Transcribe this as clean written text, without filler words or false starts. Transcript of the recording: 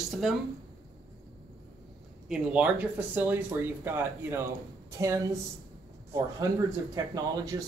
To them. In larger facilities where you've got, you know, tens or hundreds of technologists.